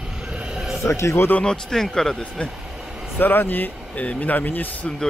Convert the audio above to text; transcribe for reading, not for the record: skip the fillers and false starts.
先ほどの地点からですね、さらに南に進んでお